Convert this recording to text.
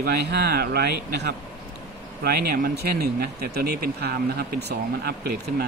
Y5 Lite นะครับ Lite เนี่ยมันแค่1นะ แต่ตัวนี้เป็น Prime นะครับ เป็น 2 มันอัปเกรดขึ้นมา